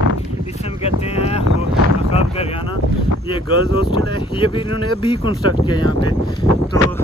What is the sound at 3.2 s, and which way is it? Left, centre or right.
Speech, centre.